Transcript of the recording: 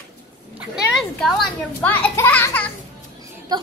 There is gum on your butt.